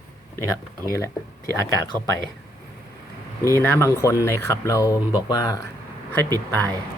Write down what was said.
นี่ครับตรงนี้แหละที่อากาศเข้าไป มีนะบางคนในขับเราบอกว่าให้ปิดปลาย